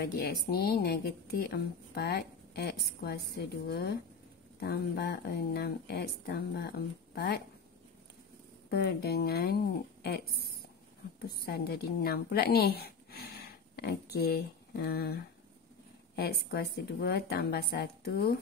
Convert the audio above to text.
Dx ni negatif 4x kuasa 2 tambah 6x tambah 4 per dengan x. Apa jadi 6 pula ni? Okey. X kuasa 2 tambah 1.